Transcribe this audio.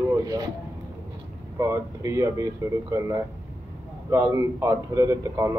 हो गया, पार्ट 3 अभी शुरू करना है। कल 8 बजे दुकान।